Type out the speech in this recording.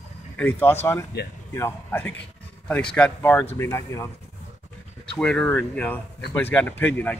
Any thoughts on it? Yeah. You know, I think Scott Barnes, I mean, Twitter and, you know, everybody's got an opinion, I